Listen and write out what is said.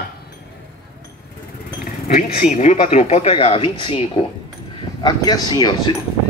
25, viu, patroa? Pode pegar, 25. Aqui é assim, ó.